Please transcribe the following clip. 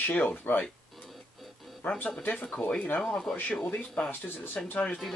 Shield, right. Ramps up the difficulty, you know. I've got to shoot all these bastards at the same time as dealing.